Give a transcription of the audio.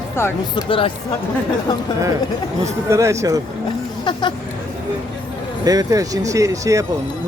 Muslukları açsak mı? Evet, muslukları açalım. Evet, şimdi şey yapalım.